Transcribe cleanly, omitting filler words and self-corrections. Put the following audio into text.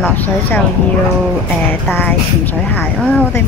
落水就要帶潛水鞋。啊，我哋。